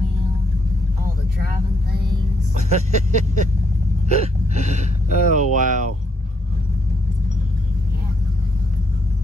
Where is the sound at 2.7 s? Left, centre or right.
Centre.